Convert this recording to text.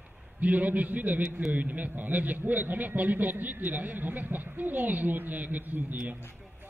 Fille de l'Ordre du Sud avec une mère par Lavirco, la grand-mère par Lutantique et l'arrière-grand-mère par Tourangeau. Tiens, que de souvenirs.